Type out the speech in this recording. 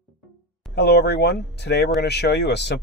Hello everyone, today we're going to show you a simple